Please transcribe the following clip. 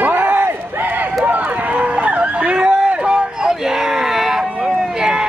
Beat it! Oh, yeah!